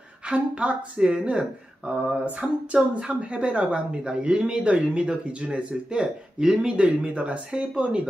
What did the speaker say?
한 박스에는 3.3 해배라고 합니다. 1m 1m 기준했을 때 1m 1m가 3번이.